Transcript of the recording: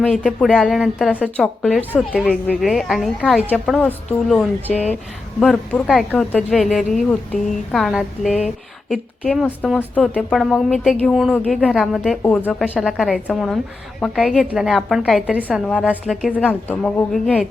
मग इथे पुढे आल्यानंतर असं चॉकलेट्स होते वेगवेगळे आणि खायच्या पण वस्तू, लोणचे, भरपूर काय काय होतं. ज्वेलरी होती, कानातले इतके मस्त मस्त होते. पण मग मी ते घेऊन उगी घरामध्ये ओझं कशाला करायचं म्हणून मग काही घेतलं नाही. आपण काहीतरी सणवार असलं कीच घालतो, मग उगी घ्यायचं.